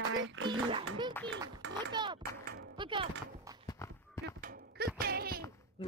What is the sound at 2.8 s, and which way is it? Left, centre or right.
Music, centre.